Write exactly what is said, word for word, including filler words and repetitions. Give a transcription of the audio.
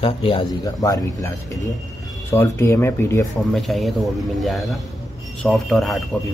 का रियाजी का बारहवीं क्लास के लिए। सॉल्व टी में P D F form में चाहिए तो वो भी मिल जाएगा, सॉफ्ट और हार्ड कॉपी।